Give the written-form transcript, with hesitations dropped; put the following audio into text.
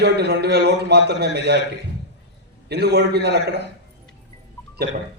2000 ఓట్లు మాత్రమే మెజారిటీ. ఎందుకు ఓడిపోయినారు అక్కడ చెప్పండి?